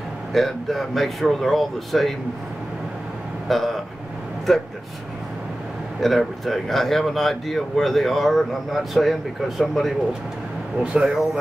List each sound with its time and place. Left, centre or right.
0.3 s speech: centre
3.4 s speech: centre
5.9 s speech: centre
10.8 s speech: centre